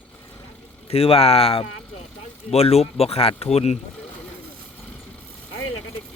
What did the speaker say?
ถือว่าบ่ลุบบ่ขาดทุน